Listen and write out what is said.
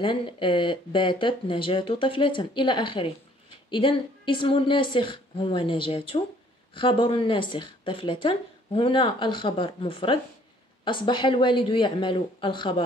باتت نجاة طفلة إلى آخره. إذن اسم الناسخ هو نجاة، خبر الناسخ طفلة. هنا الخبر مفرد، أصبح الوالد يعمل الخبر.